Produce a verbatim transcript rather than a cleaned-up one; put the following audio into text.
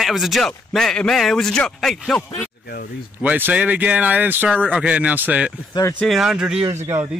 It was a joke. Man, man, it was a joke. Hey, no. Wait, say it again. I didn't start. Re- okay, now say it. thirteen hundred years ago. These